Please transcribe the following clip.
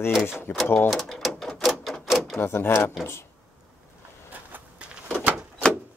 These, you pull, nothing happens.